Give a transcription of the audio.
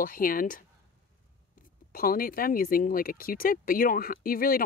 Hand pollinate them using like a Q-tip, but you really don't.